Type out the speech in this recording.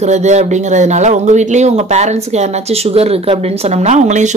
இருக்கிறது அப்படிங்கிறதுனால உங்கள் வீட்லேயும் உங்கள் பேரண்ட்ஸுக்கு யாருனாச்சும் சுகர் இருக்குது அப்படின்னு சொன்னோம்னா அவங்களையும்.